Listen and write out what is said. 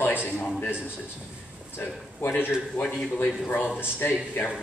Placing on businesses. So what do you believe the role of the state government?